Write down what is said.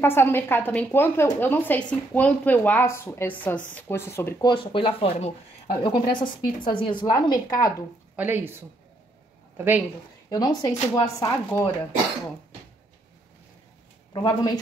Passar no mercado também, enquanto eu não sei se enquanto eu asso essas coxas sobre coxa, foi lá fora, amor. Eu comprei essas pizzazinhas lá no mercado, olha isso. Tá vendo? Eu não sei se eu vou assar agora, ó. Provavelmente.